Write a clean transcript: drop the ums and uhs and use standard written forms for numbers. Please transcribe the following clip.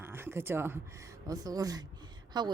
그죠? 수고를 하고.